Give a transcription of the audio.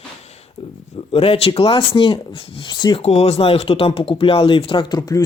Речі класні, всіх, кого знаю, хто там покупляли і в Трактор Плюс.